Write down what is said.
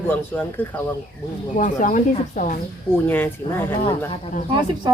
บวงสรวงคือเขาว่า บวงสรวงวันที่ 12 ปู่ย่าสิมาหันมันว่า อ๋อ12